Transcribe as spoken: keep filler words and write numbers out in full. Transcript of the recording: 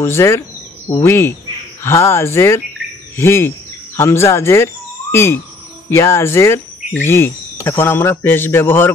জের উই, হা জের হি, হামজা জের ই, ইয়া জের ই। এখন আমরা পেশ ব্যবহার।